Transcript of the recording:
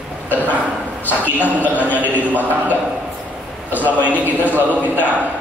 Tenang. Sakinah bukan hanya ada di rumah tangga. Selama ini kita selalu minta.